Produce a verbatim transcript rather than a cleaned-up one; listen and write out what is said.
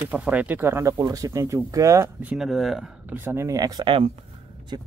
Perforated karena ada cooler seatnya juga. Di sini ada tulisannya nih X M. Seat.